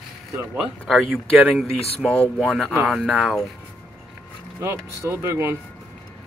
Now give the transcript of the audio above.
Did I what? Are you getting the small one on now? Nope, still a big one.